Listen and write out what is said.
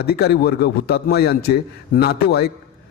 अधिकारी वर्ग, हुतात्मा यांचे नातेवाईक.